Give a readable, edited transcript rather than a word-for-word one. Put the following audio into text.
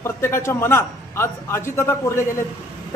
प्रत्येकाच्या मनात आज अजितदादा कोरले गेले.